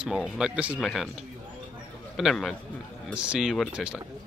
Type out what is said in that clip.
Small. Like, this is my hand. But never mind. Let's see what it tastes like.